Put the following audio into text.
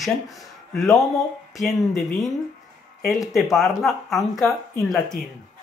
L'omo pien de vin, el te parla anca in latin.